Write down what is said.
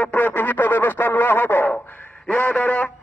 ওপৰত বিহিত ব্যৱস্থা লোৱা হ'ব। ইয়াৰ দ্বাৰা।